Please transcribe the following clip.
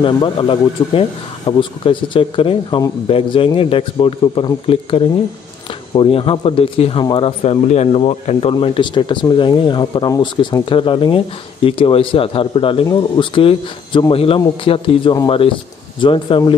Member अलग हो चुके हैं। अब उसको कैसे चेक करें, हम बैक जाएंगे, डैशबोर्ड के ऊपर हम क्लिक करेंगे और यहाँ पर देखिए हमारा family enrolment status में जाएंगे। यहाँ पर हम उसकी संख्या डालेंगे, eKYC आधार पर डालेंगे और उसके जो महिला मुखिया थी, जो हमारे जॉइंट फैमिली।